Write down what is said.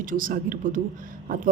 Juice ಆಗಿರ್ಬೋದು ಅಥವಾ.